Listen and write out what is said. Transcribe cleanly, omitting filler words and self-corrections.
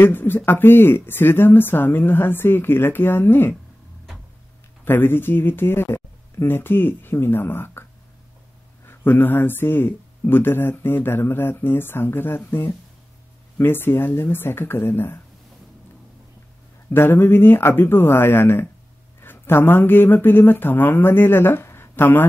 අපේ සිරිධම්ම ස්වාමීන් වහන්සේ කියලා කියන්නේ පැවිදි ජීවිතය නැති හිමිනමක්. උන්වහන්සේ බුද්ධ රත්නය, ධර්ම රත්නය, සංඝ රත්නය මේ සියල්ලම සැක කරන, ධර්ම විනය අභිබවා යන, තමන්ගේම පිළිම තමන්ම නෙලලා තමන්.